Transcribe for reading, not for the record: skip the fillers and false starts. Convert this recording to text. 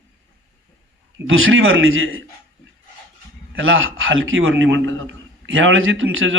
दुसरी बरणी जी आहे त्याला हलकी बरणी म्हटलं जातं. ह्यावेळेस जे तुमचे जो